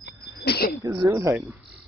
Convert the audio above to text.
Gesundheit.